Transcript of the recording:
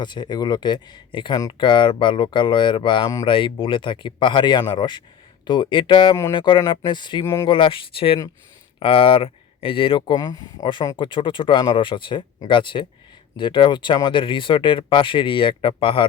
আছে, এগুলোকে এখানকার বা লোকালয়ের বা আমরাই বলে থাকি পাহাড়ি আনারস। তো এটা মনে করেন আপনি শ্রীমঙ্গল আসছেন, আর এই যে এরকম অসংখ্য ছোট ছোট আনারস আছে গাছে, যেটা হচ্ছে আমাদের রিসোর্টের পাশেরই একটা পাহাড়।